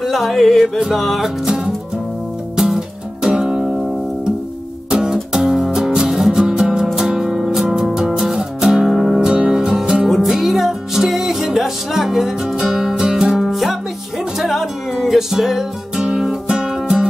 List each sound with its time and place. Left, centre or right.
0.0 s music: centre
2.5 s music: centre
4.9 s music: centre
10.0 s music: centre